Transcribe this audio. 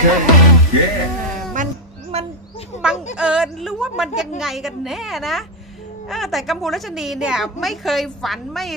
มันบังเอิญหรือว่ามันยังไงกันแน่นะ แต่กัมพูรัชนีเนี่ยไม่เคยฝันไม่